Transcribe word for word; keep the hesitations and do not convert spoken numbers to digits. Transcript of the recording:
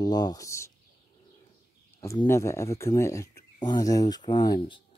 Loss. I've never ever committed one of those crimes.